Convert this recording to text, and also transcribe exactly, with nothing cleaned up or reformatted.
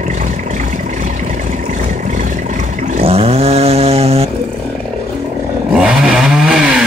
(no speech)